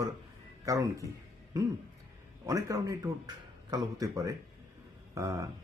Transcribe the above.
কারণ কি? অনেক কারণে ঠোঁট কালো হতে পারে।